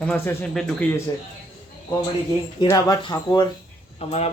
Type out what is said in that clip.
તમારા સેશન પેટ દુખી જશે. કોમેડી કિંગ હીરાબા ઠાકોર અમારા.